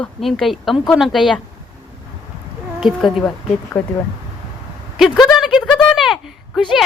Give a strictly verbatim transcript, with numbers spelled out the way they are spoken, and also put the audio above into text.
ನಿನ್ ಕೈ ಅಮ್ಕೋ ನನ್ನ ಕೈಯ. ಕಿತ್ಕೋತೀವ, ಕಿತ್ಕೋತೀವ, ಕಿತ್ಕೋತವನೆ, ಕಿತ್ಕೋತವನೆ. ಖುಷಿ.